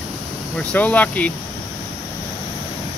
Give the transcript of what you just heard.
We're so lucky.